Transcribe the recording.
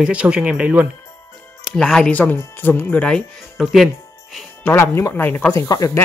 Mình sẽ show cho anh em đây luôn là hai lý do mình dùng những đứa đấy. Đầu tiên đó là những bọn này nó có thể gọi được đệ.